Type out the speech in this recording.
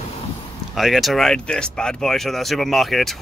I get to ride this bad boy to the supermarket.